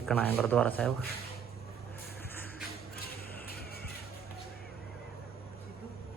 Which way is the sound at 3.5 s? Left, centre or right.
Left.